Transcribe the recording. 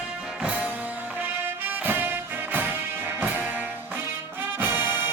(no speech)